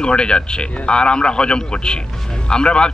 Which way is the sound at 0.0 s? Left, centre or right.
Left.